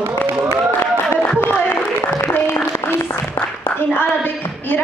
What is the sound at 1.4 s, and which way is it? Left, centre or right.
Applause, left.